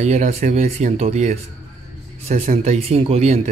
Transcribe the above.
Cremallera CB110, 65 dientes.